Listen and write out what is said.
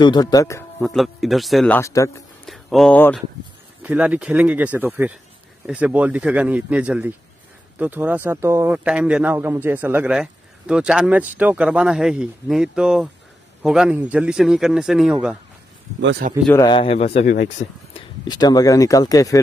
उधर तक, मतलब इधर से लास्ट तक। और खिलाड़ी खेलेंगे कैसे तो फिर ऐसे बॉल दिखेगा नहीं इतने जल्दी, तो थोड़ा सा तो टाइम देना होगा मुझे ऐसा लग रहा है। तो 4 मैच तो करवाना है ही, नहीं तो होगा नहीं, जल्दी से नहीं करने से नहीं होगा। बस हाफिज और आया है बस अभी बाइक से स्टम्प वगैरह निकाल के फिर।